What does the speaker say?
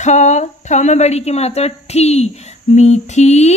ठ, ठ में बड़ी की मात्रा ठी, मीठी।